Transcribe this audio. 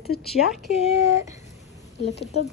The jacket. Look at the